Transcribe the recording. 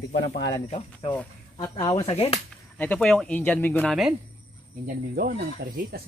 Hindi ko alam pangalan nito. So, at once again, ito po yung Indian Mango namin. Indian Mango ng Teresitas.